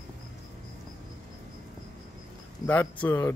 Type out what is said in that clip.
That's a